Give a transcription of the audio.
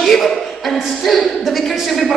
Evil, and still the wicked shall be.